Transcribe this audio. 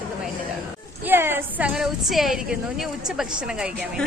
Yes, അങ്ങനെ ഉച്ചയായിരിക്കുന്നു. ഇനി ഉച്ച ഭക്ഷണം കഴിക്കാൻ വേണ്ടി.